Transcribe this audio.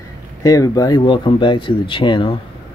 Hey everybody, welcome back to the channel.